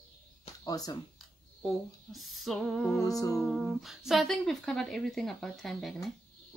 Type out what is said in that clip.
Awesome. Awesome. So I think we've covered everything about TymeBank, ne?